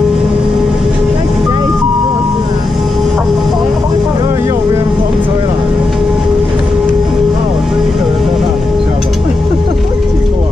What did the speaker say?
要挤在一起坐是吗？因为右边风吹来了，那我是一个人在那里，知道吧？奇怪。